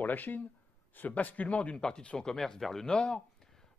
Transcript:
Pour la Chine, ce basculement d'une partie de son commerce vers le nord